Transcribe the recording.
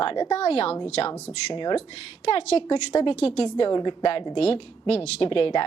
Daha iyi anlayacağımızı düşünüyoruz. Gerçek güç tabii ki gizli örgütlerde değil, bilinçli bireyler.